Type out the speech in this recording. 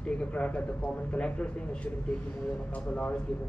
Take a crack at the common collector thing. It shouldn't take you more than a couple hours given